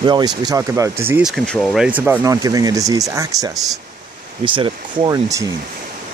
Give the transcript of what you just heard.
We talk about disease control, right? It's about not giving a disease access. We set up quarantine.